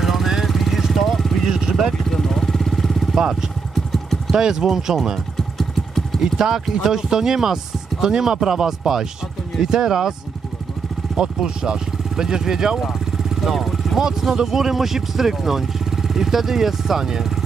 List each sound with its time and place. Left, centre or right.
0.0 s vehicle: centre
1.4 s vehicle: right
2.0 s vehicle: centre
3.2 s speech: centre
5.6 s vehicle: centre
6.2 s speech: centre
11.1 s speech: right
12.8 s vehicle: centre
13.9 s speech: centre